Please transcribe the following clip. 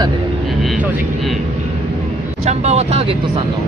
たんでね、正直。チャンバーはターゲットさんの。